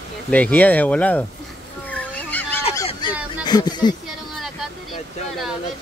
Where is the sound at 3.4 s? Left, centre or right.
Centre.